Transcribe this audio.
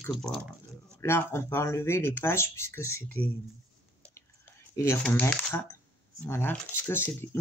Que bon, là, on peut enlever les pages puisque c'est des... Et les remettre. Voilà, puisque c'est